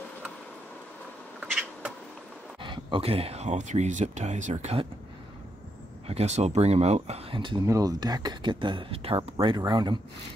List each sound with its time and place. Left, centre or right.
1.4 s cat: centre
2.6 s speech: right
6.0 s speech: right